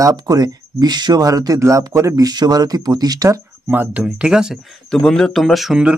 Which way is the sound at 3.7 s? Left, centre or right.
Right.